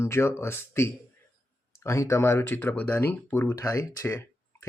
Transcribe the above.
અસ્તિ. અહીં તમારું ચિત્રપદાની પૂરું થાય છે.